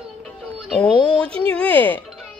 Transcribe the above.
오, 진이 왜?